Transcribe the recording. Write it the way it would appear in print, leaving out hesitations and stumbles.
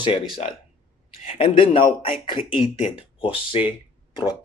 Rizal. And then now, I created Jose.